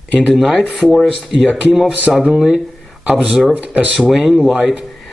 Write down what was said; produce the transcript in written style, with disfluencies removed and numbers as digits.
In the night forest, Yakimov suddenly observed a swaying light.